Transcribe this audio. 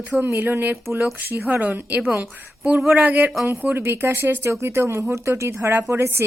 প্রথম মিলনের পুলক শিহরণ এবং পূর্বরাগের অঙ্কুর বিকাশের চকিত মুহূর্তটি ধরা পড়েছে।